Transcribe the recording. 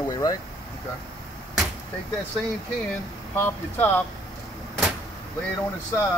Way, right? Okay. Take that same can, pop your top, lay it on the side.